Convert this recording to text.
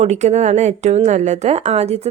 പൊടിക്കുന്നതാണ് ഏറ്റവും നല്ലത്. ആദ്യത്തെ